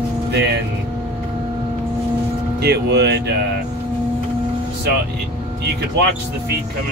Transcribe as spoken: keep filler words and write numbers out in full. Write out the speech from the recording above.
Then it would, uh, so it, you could watch the feed coming.